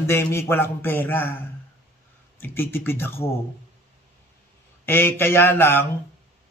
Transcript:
Pandemic, wala akong pera. Nagtitipid ako. Eh, kaya lang,